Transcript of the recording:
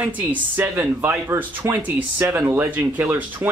27 Vipers, 27 Legend Killers,